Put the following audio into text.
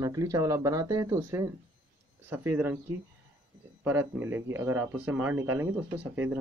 नकली चावल आप बनाते हैं तो उससे सफ़ेद रंग की परत मिलेगी। अगर आप उससे माड़ निकालेंगे तो उस पर सफ़ेद रंग।